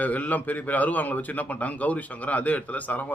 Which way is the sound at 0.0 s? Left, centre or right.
Left.